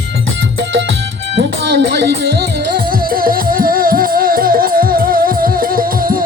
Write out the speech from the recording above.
ও বাবাই রে।